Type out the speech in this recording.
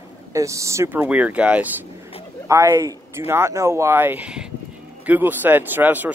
It's super weird, guys. I do not know why Google said Ceratosaurus